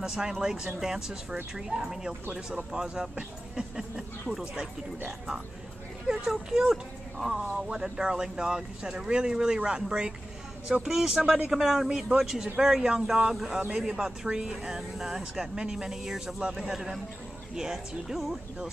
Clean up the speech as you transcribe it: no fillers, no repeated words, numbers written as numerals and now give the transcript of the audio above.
His hind legs and dances for a treat. I mean, he'll put his little paws up. Poodles like to do that, huh? You're so cute. Oh, what a darling dog. He's had a really, really rotten break. So please, somebody come down and meet Butch. He's a very young dog, maybe about 3, and he's got many, many years of love ahead of him. Yes, you do. Little